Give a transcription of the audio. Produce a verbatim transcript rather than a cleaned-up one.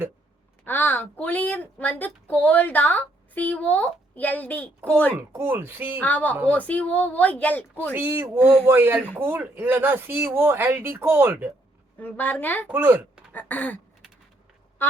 ஆ, குளிர் வந்து கோல்டா? C O L D. Cool, cool, C. ஆமா, ஓ, C O O L, cool. C O O L cool, இல்லைன்னா C O L D cold. பாருங்க. குளிர்.